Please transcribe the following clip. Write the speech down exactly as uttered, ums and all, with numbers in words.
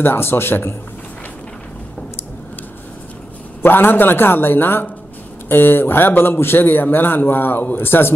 Aan soo sheegnay. Waxaan haddana ka hadlaynaa waxyaaba badan buu sheegayaa meelahan, waa saas.